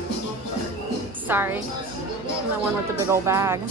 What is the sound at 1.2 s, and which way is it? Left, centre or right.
Speech, centre.